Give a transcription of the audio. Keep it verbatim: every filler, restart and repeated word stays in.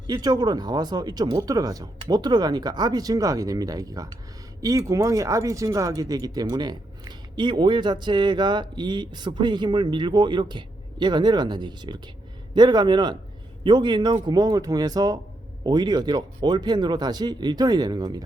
이쪽으로 나와서 이쪽 못 들어가죠. 못 들어가니까 압이 증가하게 됩니다. 여기가 이 구멍에 압이 증가하게 되기 때문에 이 오일 자체가 이 스프링 힘을 밀고 이렇게 얘가 내려간다는 얘기죠. 이렇게 내려가면은 여기 있는 구멍을 통해서 오일이 어디로? 오일 pan으로 다시 리턴이 되는 겁니다.